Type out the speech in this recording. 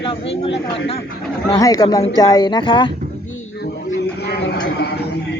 มาให้กำลังใจนะคะ